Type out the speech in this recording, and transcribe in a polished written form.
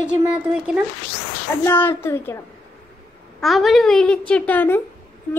ജിമ്മിനകത്ത് വെക്കണം, എല്ലായിടത്തും വെക്കണം. അവർ വിളിച്ചിട്ടാണ്.